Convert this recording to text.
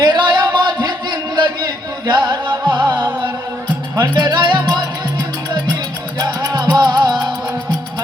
खंडेराया माझी जिंदगी तुझ्या नावावर, खंडेराया माझी जिंदगी तुझ्या नावावर.